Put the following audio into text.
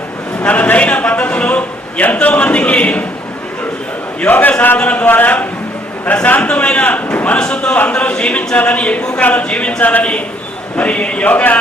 తనదైన పద్ధతిలో ఎంతో మందికి యోగ సాధన ద్వారా ప్రశాంతమైన మనసుతో అందరూ జీవించాలని, ఎక్కువ కాలం జీవించాలని మరి యోగా.